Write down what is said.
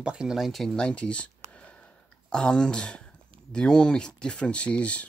Back in the 1990s, and the only difference is